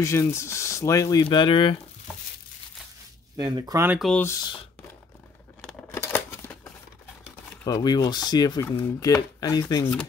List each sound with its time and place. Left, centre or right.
0.0 s speech: centre
3.3 s speech: centre
5.7 s scissors: centre
7.6 s speech: centre